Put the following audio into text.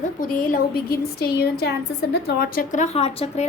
പുതിയ love begins ചെയ്യാൻ chances ഉണ്ട്. ത്രോട്ട് ചക്ര, ഹാർട്ട് ചക്രയിൽ.